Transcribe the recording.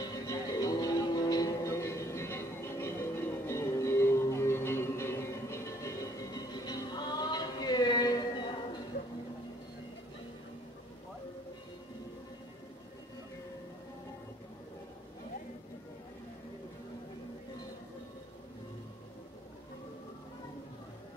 Oh, yeah.